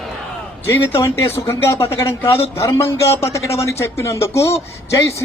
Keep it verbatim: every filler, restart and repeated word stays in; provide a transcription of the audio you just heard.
జీవితం అంటే సుఖంగా బతకడం కాదు, ధర్మంగా బతకడం అని చెప్పినందుకు జై.